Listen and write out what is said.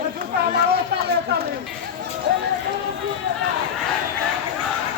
জুতা মারো তালে তালে।